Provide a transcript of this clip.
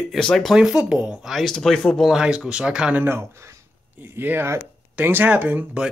It's like playing football. I used to play football in high school, so I kind of know. Yeah, things happen, but